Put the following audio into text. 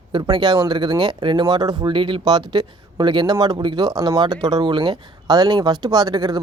விற்பனைக்காக வந்திருக்குதுங்க. ரெண்டு மாட்டோட ஃபுல் டீட்டெயில் பார்த்துட்டு உங்களுக்கு எந்த மாடு பிடிக்குதோ அந்த மாட்டை தொடர்பு கொள்ளுங்க. அதில் நீங்கள் ஃபஸ்ட்டு பார்த்துட்டு இருக்கிறது.